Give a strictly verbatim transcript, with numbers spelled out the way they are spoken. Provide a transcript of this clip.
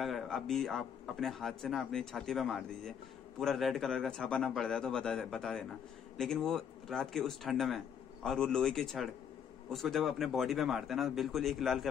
अभी आप अपने हाथ से ना अपनी छाती पे मार दीजिए, पूरा रेड कलर का छापा ना पड़ जाए तो बता बता देना। लेकिन वो रात के उस ठंड में और वो लोहे के छड़ उसको जब अपने बॉडी पे मारते हैं ना, बिल्कुल एक लाल।